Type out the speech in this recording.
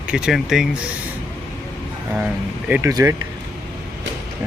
Kitchen things and A to Z.